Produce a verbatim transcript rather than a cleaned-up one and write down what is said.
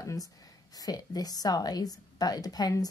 Fit this size, but it depends.